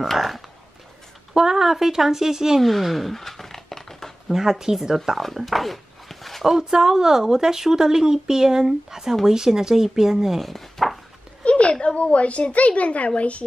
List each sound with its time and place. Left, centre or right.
1.3 s speech: centre
2.6 s a sound: centre
4.3 s speech: centre
4.9 s speech: centre
5.2 s a sound: centre
6.4 s speech: centre
10.4 s chopping: centre
11.4 s a sound: left
11.8 s a woman's voice: left